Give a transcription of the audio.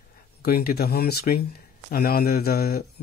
Going to the home screen, and under the